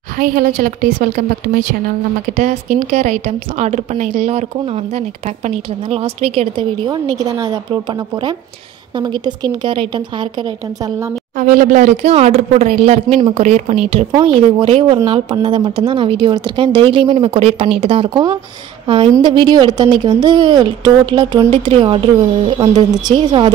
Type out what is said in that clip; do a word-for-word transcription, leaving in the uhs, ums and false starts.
Hi hello செலக்டீஸ், welcome back to my channel. நம்மக்கிட்ட skin care items order பண்ண எல்லாருக்கும் நான் வந்து அன்றைக்கி பேக் பண்ணிகிட்டு இருந்தேன். லாஸ்ட் வீக் எடுத்த வீடியோ இன்றைக்கி தான் நான் அதை அப்லோட் பண்ண போகிறேன். நம்மக்கிட்ட skin care items, hair care items எல்லாமே அவைலபிளாக இருக்குது. ஆர்டர் போடுற எல்லாருக்குமே நம்ம கொரியர் பண்ணிகிட்டு இருக்கோம். இது ஒரே ஒரு நாள் பண்ணதை மட்டும்தான் நான் வீடியோ எடுத்திருக்கேன். டெய்லியுமே நம்ம கொரியர் பண்ணிட்டு தான் இருக்கோம். இந்த வீடியோ எடுத்த அன்றைக்கி வந்து டோட்டலாக twenty three order வந்துருந்துச்சு. ஸோ அது.